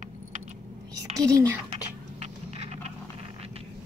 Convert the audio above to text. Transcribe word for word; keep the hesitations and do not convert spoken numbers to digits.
He's getting out.